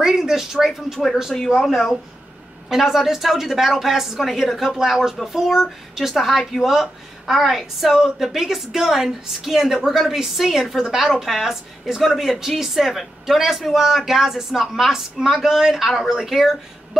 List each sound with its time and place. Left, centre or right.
0.0 s a woman's voice: centre